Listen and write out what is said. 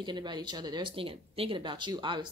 Thinking about each other. They're thinking about you, obviously.